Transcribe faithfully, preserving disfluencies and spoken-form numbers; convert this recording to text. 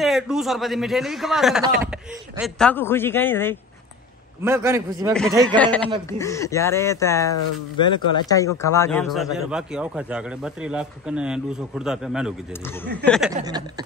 दो सौ रुपए दी मिठाई नहीं खवा सकदा। ए ताको खुशी कहीं सही। मैं कहनी खुशी मैं मिठाई खवा मैं यार ये तो बिल्कुल अच्छा ही को खवा के यार बाकी औखा चाकड़े बत्तीस लाख कने दो सौ खुर्दा पे मैं लोग दे।